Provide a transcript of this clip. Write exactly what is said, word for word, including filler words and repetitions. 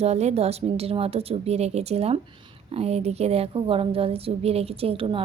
জলে দশ মিনিটের মতো চুবিয়ে রেখেছিলাম। এদিকে দেখো গরম জলে চুবিয়ে রেখেছি, একটু।